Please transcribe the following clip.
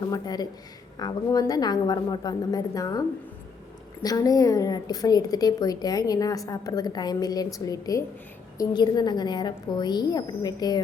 வரமாட்டார். அவங்க வந்தால் நாங்கள் வரமாட்டோம், அந்த மாதிரி தான். நான் டிஃபன் எடுத்துகிட்டே போயிட்டேன், ஏன்னா சாப்பிட்றதுக்கு டைம் இல்லைன்னு சொல்லிட்டு. இங்கேருந்து நாங்கள் நேராக போய் அப்புறமேட்டு.